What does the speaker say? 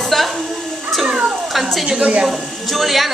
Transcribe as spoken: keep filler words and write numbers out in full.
To continue the Juliana. Juliana.